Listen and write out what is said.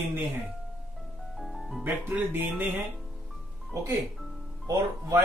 है, bacterial DNA है, okay, और।